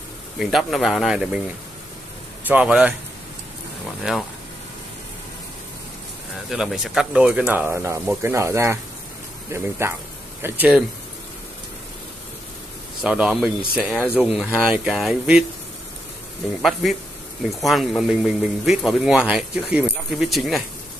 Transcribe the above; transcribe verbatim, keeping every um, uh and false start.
Mình đắp nó vào này để mình cho vào đây. Các bạn thấy không? À, tức là mình sẽ cắt đôi cái nở, nở một cái nở ra để mình tạo cái chêm. Sau đó mình sẽ dùng hai cái vít, mình bắt vít, mình khoan mà mình mình mình vít vào bên ngoài ấy, trước khi mình lắp cái vít chính này.